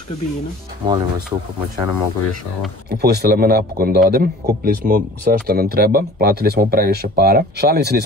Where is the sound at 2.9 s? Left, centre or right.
Right.